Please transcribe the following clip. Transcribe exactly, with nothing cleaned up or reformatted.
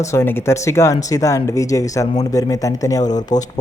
So இன்னைக்கு Dharshika, Anshitha and VJ Vishal மூணு பேருமே தனித்தனியாக ஒரு ஒரு போஸ்ட்.